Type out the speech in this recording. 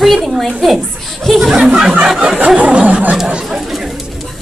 Breathing like this.